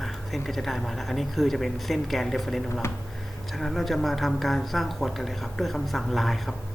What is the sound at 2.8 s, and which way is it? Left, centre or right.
Speech, left.